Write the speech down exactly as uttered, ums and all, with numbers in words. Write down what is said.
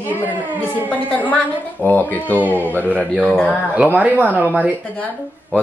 Disimpan di tan emak teh. Oh, gitu, gaduh radio. Ada. Lomari mana lomari? Teu gaduh.